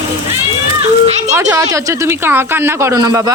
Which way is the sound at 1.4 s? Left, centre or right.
Centre.